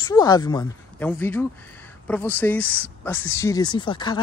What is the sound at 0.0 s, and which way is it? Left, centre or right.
Speech, centre.